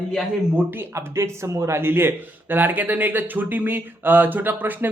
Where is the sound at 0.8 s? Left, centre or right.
Right.